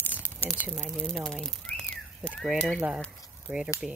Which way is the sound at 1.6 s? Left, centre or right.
Centre.